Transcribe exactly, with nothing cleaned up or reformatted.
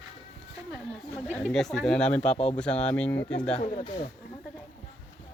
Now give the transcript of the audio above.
Ayan guys, dito na namin papaubos ang aming tinda.